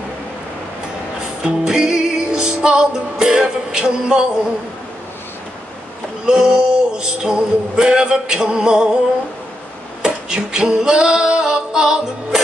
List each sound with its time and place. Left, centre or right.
1.4 s music: centre
6.2 s music: centre
10.0 s music: centre